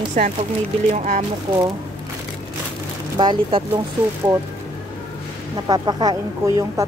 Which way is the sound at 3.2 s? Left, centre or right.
Right.